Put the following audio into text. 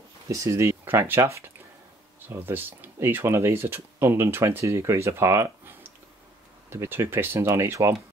This is the crankshaft. So there's each one of these are 120 degrees apart. There'll be two pistons on each one.